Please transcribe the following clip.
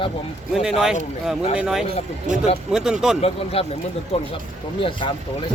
ครับผม หมื่นน้อยๆเออหมื่นน้อยๆหมื่นต้นหมื่นต้นต้น เบื้องต้นครับเนี่ยหมื่นต้นๆครับตัวเมียสามตัวเลย